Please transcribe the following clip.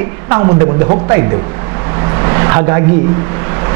ನಾವು ಮುಂದೆ ಮುಂದೆ ಹೋಗ್ತಾ ಇದ್ದೆವು. ಹಾಗಾಗಿ.